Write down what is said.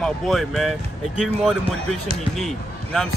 My boy, man, and give him all the motivation he needs. You know what I'm